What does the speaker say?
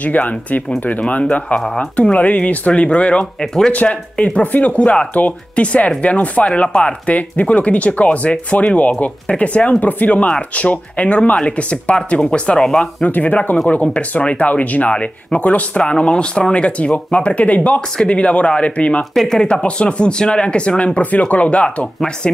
Giganti, punto di domanda, ah ah ah. Tu non l'avevi visto il libro, vero? Eppure c'è. E il profilo curato ti serve a non fare la parte di quello che dice cose fuori luogo. Perché se hai un profilo marcio, è normale che se parti con questa roba non ti vedrà come quello con personalità originale, ma quello strano, ma uno strano negativo. Ma perché dai box che devi lavorare prima. Per carità, possono funzionare anche se non hai un profilo collaudato, ma è